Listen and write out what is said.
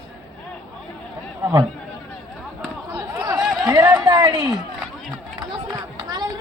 சிறந்த அடி.